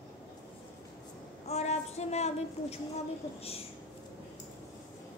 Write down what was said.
और आपसे मैं अभी पूछूंगा अभी कुछ।